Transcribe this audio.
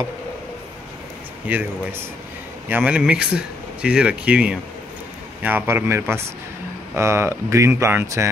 ये देखो गाइस, यहाँ मैंने मिक्स चीज़ें रखी हुई हैं। यहाँ पर मेरे पास ग्रीन प्लांट्स हैं।